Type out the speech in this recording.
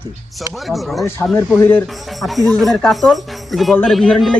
ঘরের সামনের পহিরের আত্মীয় স্বজনের কাতল, এই যে বলদারে বিহরণ।